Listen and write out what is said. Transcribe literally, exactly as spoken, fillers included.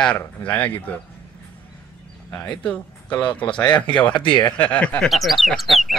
Misalnya gitu. Nah itu kalau kalau saya Megawati ya.